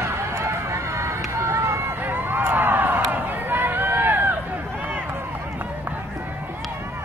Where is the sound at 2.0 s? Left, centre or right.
Right.